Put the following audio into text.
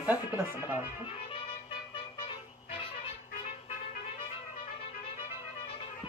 Да, ты куда собралась? Да?